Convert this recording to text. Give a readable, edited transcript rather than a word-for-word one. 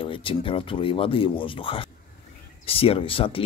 Температура и воды, и воздуха. Сервис отличный.